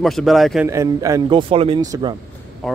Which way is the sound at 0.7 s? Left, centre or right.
Centre.